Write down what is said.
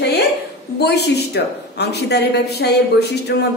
ব্যবসায়ের বৈশিষ্ট্য। অংশীদারি ব্যবসায়ের বৈশিষ্ট্যের মধ্যে।